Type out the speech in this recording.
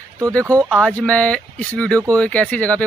तो देखो आज मैं इस वीडियो को एक ऐसी जगह पे